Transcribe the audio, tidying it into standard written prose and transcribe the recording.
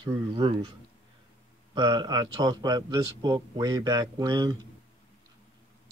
Through the roof. But I talked about this book way back when.